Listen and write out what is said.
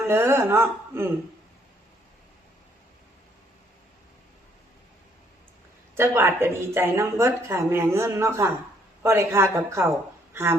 เด้อเนาะ จักบาทก็ดีใจนำเบิดค่ะแม่เงินเนาะค่ะพอได้ค่ากับข้าว5